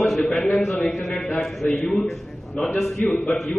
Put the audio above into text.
Much dependence on internet that the youth, not just youth, but you.